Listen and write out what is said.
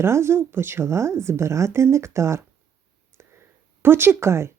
Одразу почала збирати нектар. Почекай.